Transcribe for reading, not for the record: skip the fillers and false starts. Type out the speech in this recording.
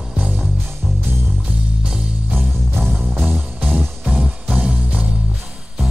(no speech)